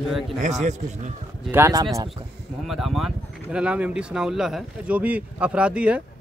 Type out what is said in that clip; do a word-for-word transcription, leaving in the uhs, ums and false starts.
क्या नाम है आपका? मोहम्मद अमान। मेरा नाम एम डी सनाउल्लाह है। जो भी अपराधी है।